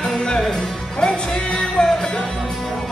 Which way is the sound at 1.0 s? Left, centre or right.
Left.